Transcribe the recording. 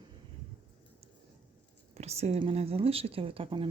Просили мене залишити, але так вони.